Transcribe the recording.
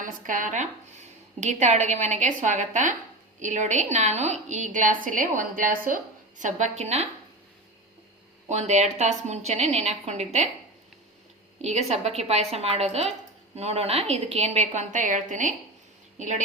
ನಮಸ್ಕಾರ, ಗೀತಾ ಅಡುಗೆ ಮನೆಗೆ ಸ್ವಾಗತ. ಇಲ್ಲಿ ನೋಡಿ, ನಾನು ಈ ಗ್ಲಾಸಲ್ಲಿ ಒಂದು ಗ್ಲಾಸು ಸಬ್ಬಕ್ಕಿನ 1-2 ತಾಸು ಮುಂಚೆನೇ ನೆನೆ ಹಾಕ್ಕೊಂಡಿದ್ದೆ. ಈಗ ಸಬ್ಬಕ್ಕಿ ಪಾಯಸ ಮಾಡೋದು ನೋಡೋಣ. ಇದಕ್ಕೆ ಏನು ಬೇಕು ಅಂತ ಹೇಳ್ತೀನಿ. ಇಲ್ಲಿ ನೋಡಿ.